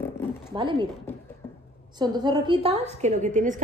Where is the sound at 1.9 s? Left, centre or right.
Centre.